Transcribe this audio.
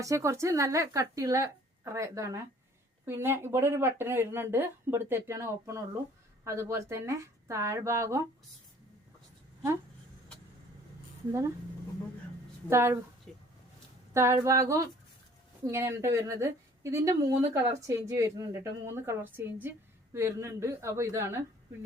പക്ഷെ കുറച്ച് നല്ല കട്ടിയുള്ള ഇതാണ്. പിന്നെ ഇവിടെ ഒരു ബട്ടൺ വരുന്നുണ്ട്. ഇവിടെ തെറ്റാണ് ഓപ്പൺ ഉള്ളൂ. അതുപോലെ തന്നെ താഴ്ഭാഗം എന്താണ് താഴ്ഭാഗം ഇങ്ങനെയാണ് വരുന്നത്. ഇതിന്റെ 3 കളർ ചേഞ്ച് വരുന്നുണ്ട് കേട്ടോ. 3 കളർ ചേഞ്ച് വരുന്നുണ്ട്. അപ്പോൾ ഇതാണ്. പിന്നെ.